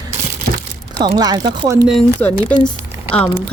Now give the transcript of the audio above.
ของหลานสักคนหนึ่งส่วนนี้เป็น